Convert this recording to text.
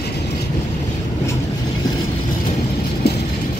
(no speech)